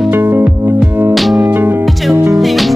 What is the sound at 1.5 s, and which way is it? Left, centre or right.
Music, right.